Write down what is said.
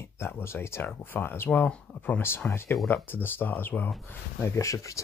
That was a terrible fight as well. I promise I had healed up to the start as well. Maybe I should pretend.